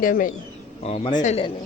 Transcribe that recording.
মেয়ে। ও, মানে ছেলে নেই।